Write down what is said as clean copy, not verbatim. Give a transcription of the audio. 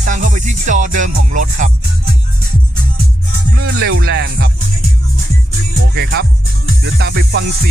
ตั้งเข้าไปที่จอเดิมของรถครับ ลื่นเร็วแรงครับ โอเคครับ เดี๋ยวตามไปฟังเสียง